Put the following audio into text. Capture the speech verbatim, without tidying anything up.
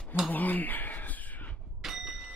Hold on.